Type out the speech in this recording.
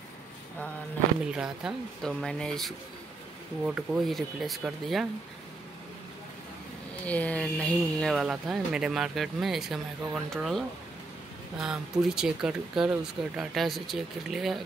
नहीं मिल रहा था, तो मैंने इस बोर्ड को ही रिप्लेस कर दिया। ये नहीं मिलने वाला था मेरे मार्केट में। इसका माइक्रो कंट्रोलर पूरी चेक कर कर उसका डाटा से चेक कर लिया।